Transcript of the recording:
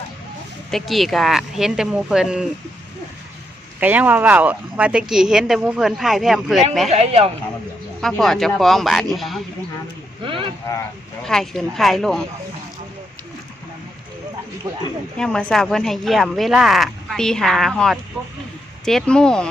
แต่กี้ก็เห็นแต่หมู่เพิ่น ก็ยังว่าเว้าว่าแต่กี้เห็นแต่หมู่เพิ่นพายแพมเพิร์สแหม มาพ้อเจ้าของบาดนี้ พายขึ้นพายลง ยามมื้อเช้าเพิ่นให้เยี่ยมเวลาตี 5 ฮอด 7 โมง